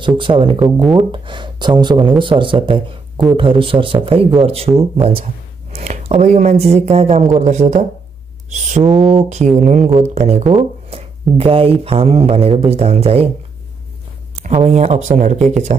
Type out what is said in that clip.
सुक्सा भनेको गोठ, छङ्सो भनेको सरसफाइ, गोठहरू सरसफाइ गर्छु भन्छ। अब यो मान्छे चाहिँ कहाँ काम गर्दछ त? सो खिउनुन गोठ भनेको गाई फार्म भनेर बुझ्दा हुन्छ है। अब यहाँ अप्सनहरू के के छ?